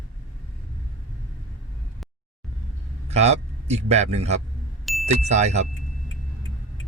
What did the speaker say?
ครับ อีกแบบหนึ่งครับ ติ๊กซ้ายครับ